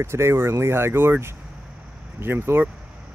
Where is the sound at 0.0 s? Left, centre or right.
Right.